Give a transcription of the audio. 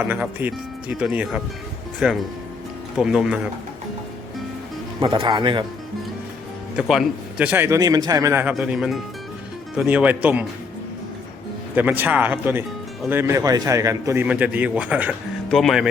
นะครับที่ตัวนี้ครับ เครื่อง ต้มนมนะครับ มาตรฐานนะครับ แต่ก่อนจะใช้ตัวนี้มันใช้ไม่ได้ครับ ตัวนี้เอาไว้ต้ม แต่มันช้าครับตัวนี้เอาเลยไม่ได้ค่อยใช้กัน ตัวนี้มันจะดีกว่า ตัวใหม่ไม่